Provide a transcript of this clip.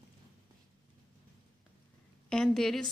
And there is